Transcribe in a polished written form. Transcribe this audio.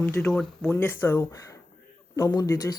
점수도 못 냈어요. 너무 늦을.